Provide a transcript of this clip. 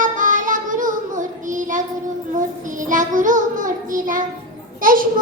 बाला गुरुमूर्तीला, गुरुमूर्तीला, गुरुमूर्तीला.